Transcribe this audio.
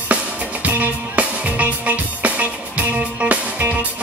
(no speech)